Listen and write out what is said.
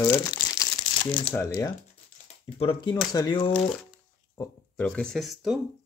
A ver quién sale, ¿ya? Y por aquí nos salió... Oh, ¿pero qué es esto?